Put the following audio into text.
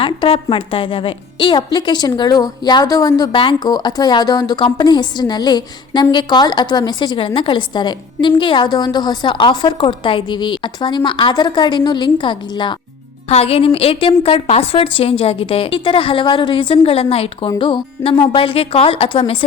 Trap ಮಾಡ್ತಾ ಇದ್ದಾವೆ. ಈ ಅಪ್ಲಿಕೇಶನ್ಗಳು ಯಾವುದೋ ಒಂದು ಬ್ಯಾಂಕು ಅಥವಾ ಯಾವುದೋ ಒಂದು ಕಂಪನಿ ಹೆಸರಿನಲ್ಲಿ ನಮಗೆ ಕಾಲ್ ಅಥವಾ ಮೆಸೇಜ್ಗಳನ್ನು ಕಳಿಸ್ತಾರೆ. ನಿಮಗೆ ಯಾವುದೋ ಒಂದು ಹೊಸ ಆಫರ್ ಕೊಡ್ತಾ ಇದ್ದೀವಿ ಅಥವಾ ನಿಮ್ಮ ಆಧಾರ್ ಕಾರ್ಡ್ ಇನ್ನೂ ಲಿಂಕ್ ಆಗಿಲ್ಲ, ಹಾಗೆ ನಿಮ್ಮ ATM card password change ಆಗಿದೆ, ಈ ತರ ಹಲವಾರು ರೀಸನ್ಗಳನ್ನ ಇಟ್ಕೊಂಡು ನಮ್ಮ ಮೊಬೈಲ್ಗೆ ಕಾಲ್ ಅಥವಾ ಮೆಸೇಜ್.